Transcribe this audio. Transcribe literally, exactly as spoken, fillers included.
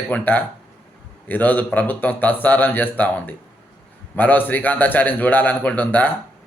లేకుండా ఈరోజు ప్రభుత్వం తత్సారం చేస్తూ ఉంది. మరో శ్రీకాంతాచారిని చూడాలనుకుంటుందా?